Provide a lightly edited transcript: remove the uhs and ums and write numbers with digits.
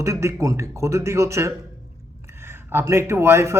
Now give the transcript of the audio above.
ক্ষতির দিক কোনটি? ক্ষতির দিক হচ্ছে আপনি একটি ওয়াইফাই।